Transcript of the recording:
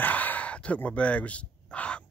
I took my bag, which